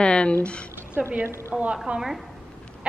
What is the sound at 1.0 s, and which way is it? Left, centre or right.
Speech, right.